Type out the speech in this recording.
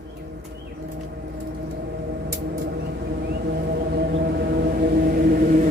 (no speech)